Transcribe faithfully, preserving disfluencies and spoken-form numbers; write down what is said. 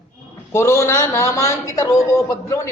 Corona ನಾಮಾಂಕಿತ ರೋಗೋಪದ್ರವ.